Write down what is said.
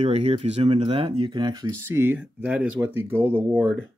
Right here, if you zoom into that, you can actually see that is what the gold award